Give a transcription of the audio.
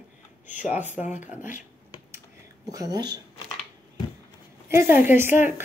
Şu aslana kadar. Bu kadar. Evet arkadaşlar.